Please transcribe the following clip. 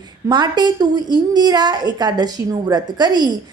માટે તું ઇન્દિરા એકાદશીનું વ્રત કરી.